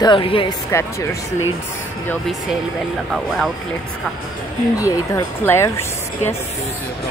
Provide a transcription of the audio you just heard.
इधर ये Skechers, Leeds, जो भी सेल वेल लगा हुआ है आउटलेट्स का। ये इधर क्लेयर्स गेस।